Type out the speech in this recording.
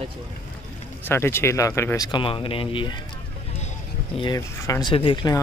6.5 लाख रुपए इसका मांग रहे हैं जी। ये फ्रंट से देख लें।